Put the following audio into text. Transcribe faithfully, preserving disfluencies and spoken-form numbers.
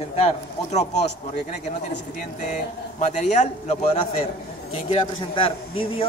Presentar otro post porque cree que no tiene suficiente material, lo podrá hacer. Quien quiera presentar vídeo.